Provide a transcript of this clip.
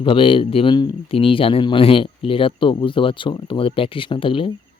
কীভাবে দেবেন তিনিই জানেন, মানে লেটার তো বুঝতে পারছো, তোমাদের প্র্যাকটিস না থাকলে।